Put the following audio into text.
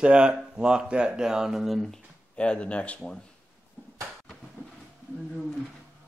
That, lock that down, and then add the next one.